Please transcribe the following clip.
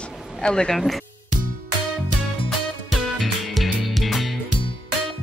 Elegant.